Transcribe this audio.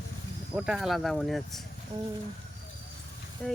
ওটা আলাদা মনে হচ্ছে। ও।